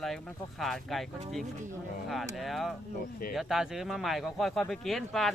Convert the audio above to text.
อะไรมันก็ขาดไก่ก็จิกมันก็ขาดแล้ว โอเค เดี๋ยวตาซื้อมาใหม่ก็ค่อยๆไปกินป้า